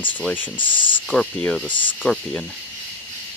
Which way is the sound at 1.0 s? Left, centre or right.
Centre.